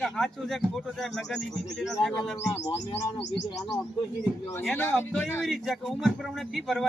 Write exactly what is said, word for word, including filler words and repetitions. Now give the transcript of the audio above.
સાચું છે કે ખોટું છે, લગન ઈ દીકરીનો છે કે નથી. મોમેરાનો કીધું, એનો હપ્તો શી રીતે? એનો હપ્તો એવી રીત છે કે ઉંમર પ્રમાણે ફી ભરવાની.